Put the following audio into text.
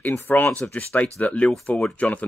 In France have just stated that Lille forward Jonathan